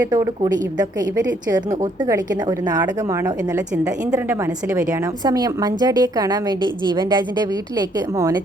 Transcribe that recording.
കൂടി ഇതൊക്കെ ഇവർ ചേർന്ന് ഒത്തുകളിക്കുന്ന ഒരു നാടകമാണോ എന്നുള്ള ചിന്ത ഇന്ദ്രന്റെ മനസ്സിൽ വരികയാണ്. ഈ സമയം മഞ്ചാടിയെ കാണാൻ വേണ്ടി ജീവൻ രാജിന്റെ വീട്ടിലേക്ക് മോനെ